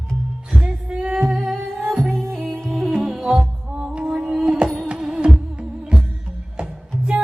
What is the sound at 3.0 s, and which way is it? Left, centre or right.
Music, centre.